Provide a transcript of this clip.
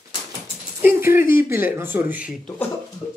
Incredibile, non sono riuscito.